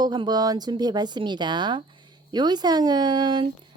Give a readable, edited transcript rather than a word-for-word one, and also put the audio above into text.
한번 준비해 봤습니다. 요 의상은